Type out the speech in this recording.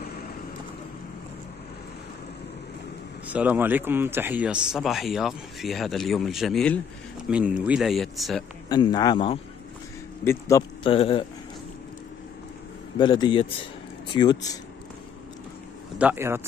السلام عليكم، تحية صباحية في هذا اليوم الجميل من ولاية النعامة، بالضبط بلدية تيوت، دائرة.